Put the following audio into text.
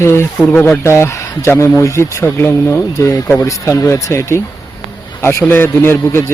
পূর্ব বাড্ডা জামে মসজিদ সংলগ্ন যে কবরস্থান রয়েছে, এটি আসলে দুনিয়ার বুকে যে